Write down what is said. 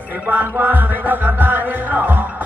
ความกว้างไม่เท่ากับตาเห็นหรอก